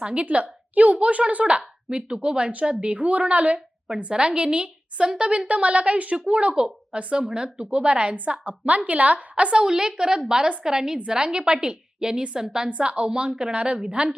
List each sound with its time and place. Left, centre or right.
0.0 s speech: right
0.7 s a woman's voice: right
1.9 s a woman's voice: right
4.1 s a woman's voice: right
5.5 s a woman's voice: right
7.7 s speech: right
8.1 s a woman's voice: right
9.6 s a woman's voice: right
12.6 s a woman's voice: right
13.1 s speech: right